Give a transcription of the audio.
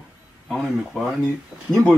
Naona imekuwa ni nyimbo.